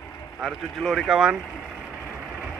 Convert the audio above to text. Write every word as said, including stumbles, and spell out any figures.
Air cuci lori kawan.